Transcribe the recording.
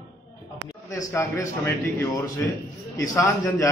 प्रदेश Congress committee की ओर से किसान जन।